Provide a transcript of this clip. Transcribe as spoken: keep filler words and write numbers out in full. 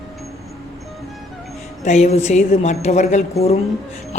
தயவு செய்து மற்றவர்கள் கூறும்.